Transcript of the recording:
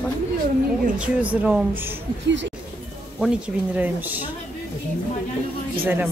Bu 200 lira olmuş. 12.000 liraymış. Güzel ama.